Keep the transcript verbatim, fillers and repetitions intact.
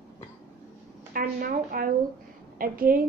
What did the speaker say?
And now I will again.